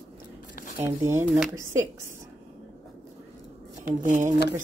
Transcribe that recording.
And then number 6. And then number